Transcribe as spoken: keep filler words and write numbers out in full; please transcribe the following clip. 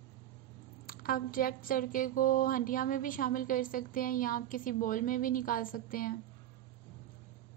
आप डायरेक्ट तड़के को हंडिया में भी शामिल कर सकते हैं या आप किसी बोल में भी निकाल सकते हैं।